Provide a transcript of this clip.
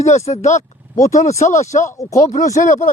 Viteste tak, motoru sal aşağı, kompresör yaparak.